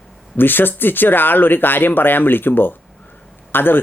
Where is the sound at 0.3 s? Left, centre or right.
Left.